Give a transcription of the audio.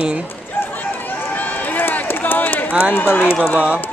Unbelievable.